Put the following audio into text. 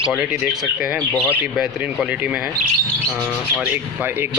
Quality देख सकते हैं, बहुत ही बेहतरीन क्वालिटी में है। और एक।